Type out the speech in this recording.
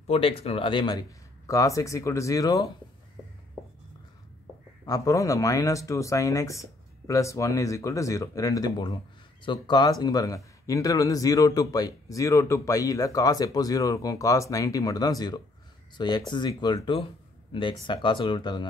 போட்டு எக்ஸ் கண்டுபிடி. அதே மாதிரி cos x equal to 0, அப்புறம் இந்த minus 2 sin x plus 1 is equal to 0, ரெண்டுத்தையும் போடலாம். ஸோ காஸ் இங்கே பாருங்கள், இன்டர்வல் வந்து 0 to pi. 0 to பையில் காஸ் எப்போ 0 இருக்கும்? காஸ் 90 மட்டும் தான் 0. So x is equal to இந்த எக்ஸ் காசு தருங்க.